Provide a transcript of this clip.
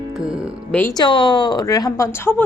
그 메이저를 한번 쳐보.